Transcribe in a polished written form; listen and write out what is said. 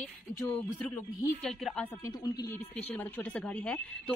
जो बुजुर्ग लोग नहीं चल कर आ सकते हैं तो उनके लिए भी स्पेशल मतलब छोटा सा गाड़ी है। तो।